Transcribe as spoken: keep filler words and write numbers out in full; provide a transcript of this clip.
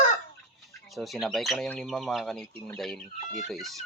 So sinabay ko na yung lima mga kanitil na dahil dito is